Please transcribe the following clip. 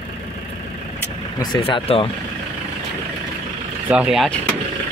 Musí sa to zohriať.